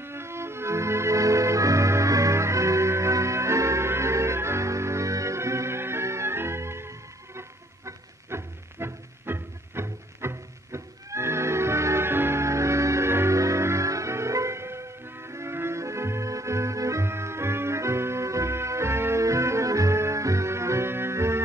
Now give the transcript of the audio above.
(no speech)